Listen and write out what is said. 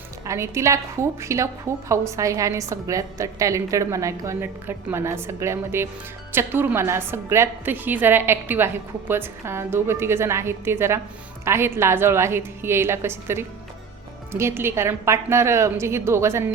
आणि हिला खूप हौस आहे आणि सगळ्यात टॅलेंटेड म्हणा किंवा नटखट म्हणा, सगळ्यामध्ये चतुर म्हणा, सगळ्यात ही जरा ॲक्टिव्ह आहे खूपच. दोघं तिघंजण आहेत ते जरा आहेत लाजाळू आहेत, यायला कशी तरी घेतली, कारण पार्टनर म्हणजे ही दोघं जण.